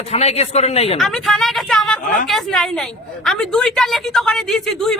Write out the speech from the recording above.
থানায় কেস করেন নাই কেন? আমি থানায় গেছি, আমার কোনো কেস নাই। আমি দুইটা লিখিত করে দিয়েছি, দুই।